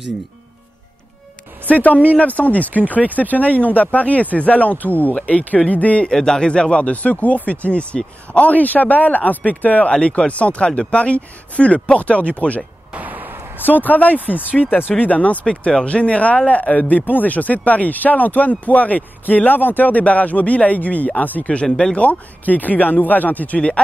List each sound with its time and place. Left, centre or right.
1.7 s speech: left
5.1 s speech: left
6.0 s speech: centre; by 9.8 s left
9.8 s speech: left
12.9 s a sound: right
13.7 s speech: left
21.6 s speech: centre
21.9 s speech: left